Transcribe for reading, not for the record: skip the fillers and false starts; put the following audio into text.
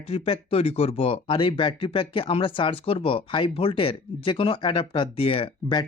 Battery pack তৈরি করব। আর এই ব্যাটারি প্যাককে আমরা চার্জ করব 5 ভোল্টের যে কোনো অ্যাডাপ্টার দিয়ে।